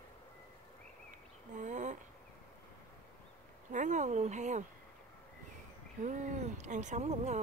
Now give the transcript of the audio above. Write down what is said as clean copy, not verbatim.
Đó. Quá ngon luôn, thấy không? Ăn sống cũng ngon.